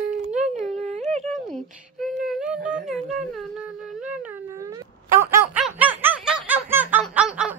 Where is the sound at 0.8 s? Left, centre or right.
Right.